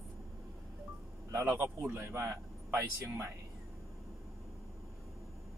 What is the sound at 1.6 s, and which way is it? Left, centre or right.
Speech, right.